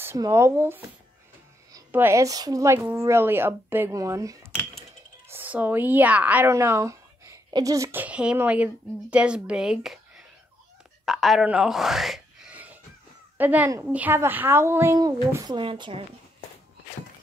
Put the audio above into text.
Small wolf, but it's like really a big one. So yeah, I don't know. It just came like this big. I don't know. And then we have a howling wolf lantern.